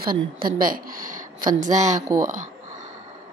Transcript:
Phần thân bệ, phần da của.